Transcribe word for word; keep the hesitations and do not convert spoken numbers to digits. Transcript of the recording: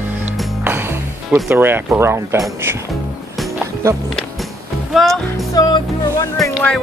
With the wraparound bench. Yep. Well, so if you were wondering why